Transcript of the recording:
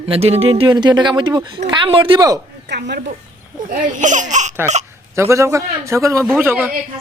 না, দিও না, দিও না, দিও না, দিও না, কামড় দিব, কামড় দিব। কামড়। থাক, যাও গো, যাও গো, যাও গো, তোমার বউ যাও গো।